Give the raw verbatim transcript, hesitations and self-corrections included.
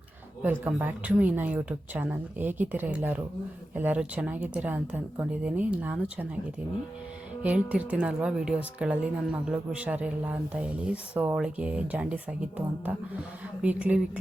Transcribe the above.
Welcome back to Meena YouTube channel. ಹೇಗಿದ್ದೀರಾ ಎಲ್ಲರೂ? ಎಲ್ಲರೂ ಚೆನ್ನಾಗಿದ್ದೀರಾ ಅಂತ ಅಂದ್ಕೊಂಡಿದ್ದೀನಿ. ನಾನು ಚೆನ್ನಾಗಿದ್ದೀನಿ. ಹೇಳ್ತಿರ್ತೀನಲ್ವ ವೀಡಿಯೋಸ್ಗಳಲ್ಲಿ, ನನ್ನ ಮಗಳಿಗೆ ಹುಷಾರಿಲ್ಲ ಅಂತ ಹೇಳಿ. ಸೊ ಅವಳಿಗೆ ಜಾಂಡೀಸ್ ಆಗಿತ್ತು ಅಂತ ವೀಕ್ಲಿ ವೀಕ್ಲಿ.